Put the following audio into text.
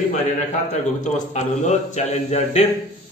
Mariana খাত, তার গভীরতম স্থান হলো চ্যালেঞ্জার ডিপ।